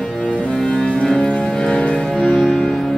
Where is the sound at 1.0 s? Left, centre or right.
Centre.